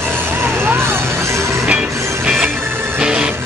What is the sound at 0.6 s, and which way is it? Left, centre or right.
Music, right.